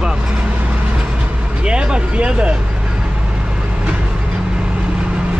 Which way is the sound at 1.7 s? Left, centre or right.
Right.